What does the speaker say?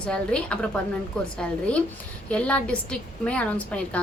Salary, அப்புறம் பர்மனெண்ட்க்கு ஒரு salary. எல்லா டிஸ்ட்ரிக்ட்டுமே அனௌன்ஸ் பண்ணியிருக்காங்க.